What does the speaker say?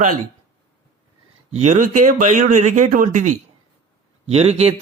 ఉండాలి. ఎరుకే బయలును ఎరిగేటువంటిది. ఎరుకే.